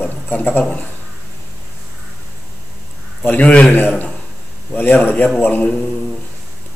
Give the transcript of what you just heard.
Kan takalkun. Walu nyuwili nyarana. Walu yangulu djapu walu.